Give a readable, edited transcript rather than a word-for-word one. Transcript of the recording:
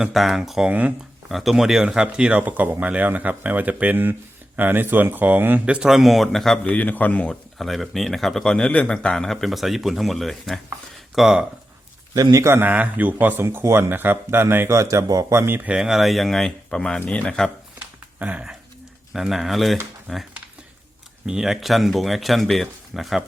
ต่างๆของตัวโมเดลนะครับที่เราประกอบออกมาแล้วนะครับ ไม่ว่าจะเป็นในส่วนของ Destroy Mode นะครับหรือ Unicorn Mode อะไรแบบนี้นะครับ แล้วก็เนื้อเรื่องต่างๆนะครับ เป็นภาษาญี่ปุ่นทั้งหมดเลยนะ ก็ เล่มนี้ก็หนาอยู่พอสมควรนะครับ ด้านในก็จะบอกว่ามีแผงอะไรยังไงประมาณนี้นะครับ หนาๆเลยนะ มี Action บง Action Base นะครับ